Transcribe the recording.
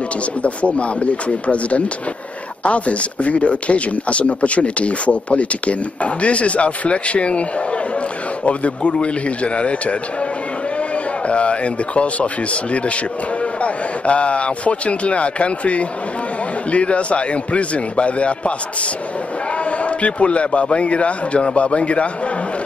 Of the former military president. Others view the occasion as an opportunity for politicking. This is a reflection of the goodwill he generated in the course of his leadership. Unfortunately, in our country, leaders are imprisoned by their pasts. People like Babangida, General Babangida,